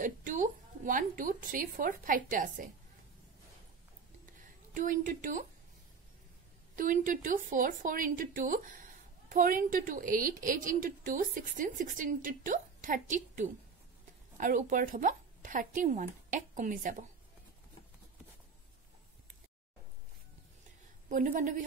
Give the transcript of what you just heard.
2, 1, 2, 3, 4, 5টা আছে। 2 into 2, 2 into 2 4, 4 into 2, 4 into 2 8, 8 into 2 16, 16 into 2 32 আৰু ওপৰত হ'ব 31, এক কমি যাব। বন্ধু বান্ধৱী।